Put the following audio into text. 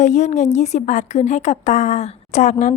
ยื่นเงิน 20 บาทคืนให้กับตา จากนั้น